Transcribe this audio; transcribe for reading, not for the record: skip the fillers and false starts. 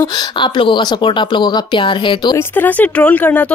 आप लोगों का सपोर्ट, आप लोगों का प्यार है। तो इस तरह से ट्रोल करना तो।